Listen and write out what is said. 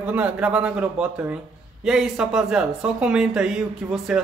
Vou gravar na Agrobot também. E é isso, rapaziada. Só comenta aí o que você